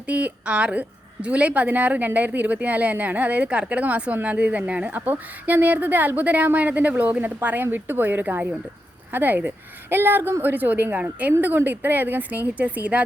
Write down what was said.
6 July 16 2024 തന്നെയാണ്. അതായത് കർക്കിടക മാസം 1-ാം തീയതി തന്നെയാണ്. അപ്പോൾ ഞാൻ നേരത്തെ അത്ഭുത രാമായണത്തിന്റെ വ്ളോഗിനകത്ത് പറയാൻ വിട്ടുപോയൊരു കാര്യമുണ്ട്. അതായത് എല്ലാവർക്കും ഒരു ചോദ്യം കാണും, എന്തുകൊണ്ട് ഇത്രയധികം സ്നേഹിച്ച സീതാ